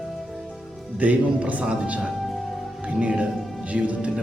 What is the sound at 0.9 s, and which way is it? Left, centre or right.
Speech, right.